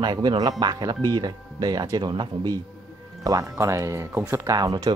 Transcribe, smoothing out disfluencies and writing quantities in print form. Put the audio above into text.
Này không biết nó lắp bạc hay lắp bi đây. Đây à, trên rồi lắp bằng bi. Các bạn, con này công suất cao, nó chơi.